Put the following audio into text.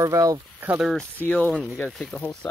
Valve cutter seal, and you got to take the whole side.